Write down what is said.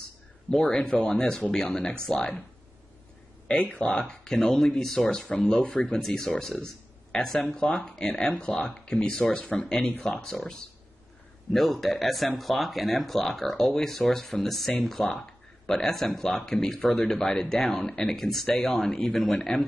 More info on this will be on the next slide. ACLK can only be sourced from low-frequency sources. SMCLK and MCLK can be sourced from any clock source. Note that SMCLK and MCLK are always sourced from the same clock, but SMCLK can be further divided down and it can stay on even when M.